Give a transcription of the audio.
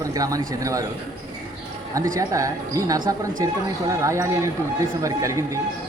గ్రామానికి చెందినవారు. అందుచేత ఈ నరసాపురం చరిత్రని కూడా రాయాలి అనే ఉద్దేశం వారికి కలిగింది.